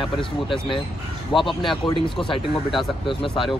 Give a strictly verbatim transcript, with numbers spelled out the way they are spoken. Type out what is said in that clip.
यहाँ पर स्मूथ है इसमें, वो आप अपने अकॉर्डिंग इसको सेटिंग को बिठा सकते हो। इसमें सारे।